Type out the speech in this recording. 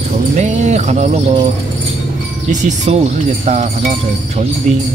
Thôi mẹ khả năng luôn có ít xí số thì ta khả năng phải cho đi.